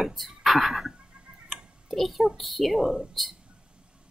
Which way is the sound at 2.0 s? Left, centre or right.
Centre.